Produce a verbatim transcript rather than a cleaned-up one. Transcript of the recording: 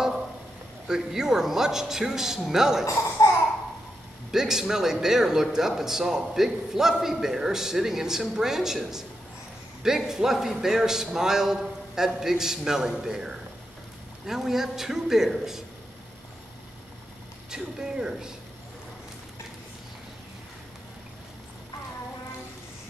But you are much too smelly. Big Smelly Bear looked up and saw a big fluffy bear sitting in some branches. Big Fluffy Bear smiled at Big Smelly Bear. Now we have two bears. Two bears.